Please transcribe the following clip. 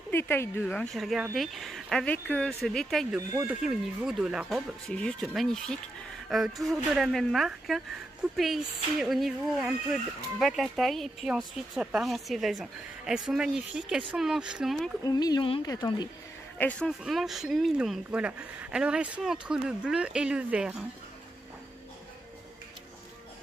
Détail 2, hein, j'ai regardé avec ce détail de broderie au niveau de la robe, c'est juste magnifique. Toujours de la même marque, coupé ici au niveau un peu bas de la taille et puis ensuite ça part en s'évasion. Elles sont magnifiques, elles sont manches longues ou mi-longues, attendez. Elles sont manches mi-longues, voilà. Alors elles sont entre le bleu et le vert. Hein.